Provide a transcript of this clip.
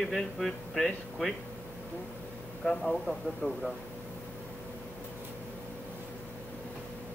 We will press quit to come out of the program.